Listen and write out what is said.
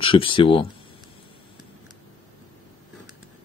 Всего.